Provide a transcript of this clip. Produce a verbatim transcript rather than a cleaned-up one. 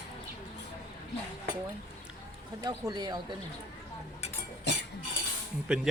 โอ้ย เขาเจ้าโคเลเอาตัวนี้ มันเป็น